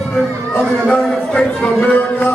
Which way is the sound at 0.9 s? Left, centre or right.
Centre.